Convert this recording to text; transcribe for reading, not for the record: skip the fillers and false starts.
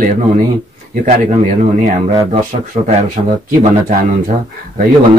हेर्नुहुने, यो कार्यक्रम हेर्नुहुने हाम्रा दर्शक श्रोताहरूसँग के भन्न चाहनुहुन्छ र योभन्दा?